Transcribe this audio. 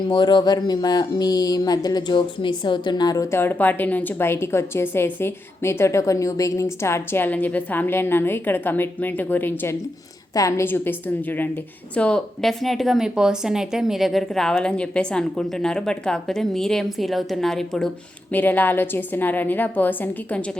More over మీ మధ్యలో jokes miss అవుతున్నారు. Third party నుంచి బయటికి వచ్చేసేసి మీతోటి ఒక new beginning start చేయాలని చెప్పి ఫ్యామిలీ అన్నాను. ఇక్కడ కమిట్మెంట్ గురించి అని ఫ్యామిలీ చూపిస్తుంది చూడండి. సో డెఫినెట్గా మీ పర్సన్ అయితే మీ దగ్గరికి రావాలని చెప్పేసి అనుకుంటున్నారు. బట్ కాకపోతే మీరేం ఫీల్ అవుతున్నారు, ఇప్పుడు మీరు ఎలా ఆలోచిస్తున్నారు అనేది ఆ పర్సన్కి కొంచెం.